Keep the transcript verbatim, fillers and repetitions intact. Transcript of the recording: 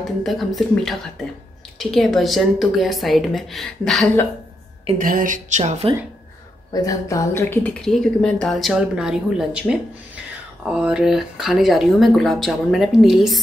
दिन तक हम सिर्फ मीठा खाते हैं, ठीक है। वजन तो गया साइड में, दाल इधर चावल और इधर दाल रखी दिख रही है क्योंकि मैं दाल चावल बना रही हूँ लंच में। और खाने जा रही हूँ मैं गुलाब जामुन। मैंने अपनी नेल्स।